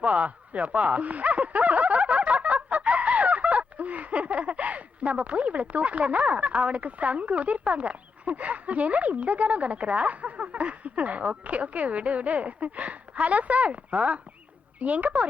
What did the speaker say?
எப்பா. நம்ம போய் இவளை தூக்கலன்னா அவனுக்கு சங்கு உதிர்ப்பாங்க. என்னடி இந்த கணம் கணக்குறா? ஓகே ஓகே, விடு விடு. ஹலோ சார், எங்க போறீங்க?